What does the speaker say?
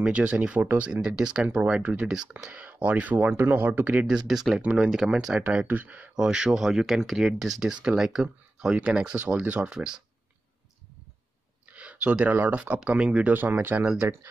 Images, any photos in the disk and provide you the disk. Or if you want to know how to create this disk, let me know in the comments. I try to show how you can create this disk, like how you can access all the softwares. So there are a lot of upcoming videos on my channel that